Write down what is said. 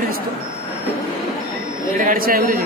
दिसतो. इकडे गाडीच्या.